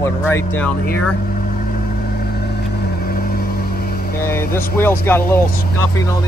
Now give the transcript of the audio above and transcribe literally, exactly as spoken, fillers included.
One right down here. Okay, this wheel's got a little scuffing on the